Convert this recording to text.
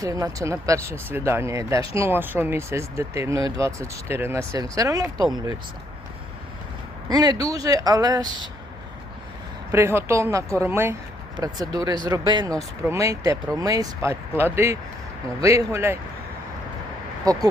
Наче на перше свідання йдеш. Ну, а що місяць з дитиною 24 на 7, все одно втомлюєшся. Не дуже, але ж приготов, накорми, процедури зроби, нос промий, те промий, спать клади, вигуляй.